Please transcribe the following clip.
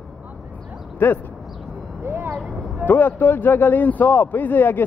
Test. Tū ak tūl džagalīns, op, izzi, jaggi.